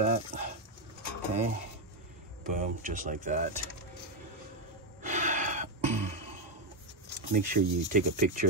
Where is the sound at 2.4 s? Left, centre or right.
Right.